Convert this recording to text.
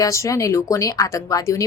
છે અને લોકોને આતંકવાદીઓની.